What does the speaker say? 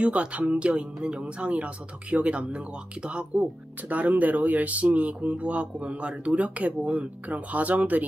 이유가 담겨있는 영상이라서 더 기억에 남는 것 같기도 하고, 저 나름대로 열심히 공부하고 뭔가를 노력해본 그런 과정들이.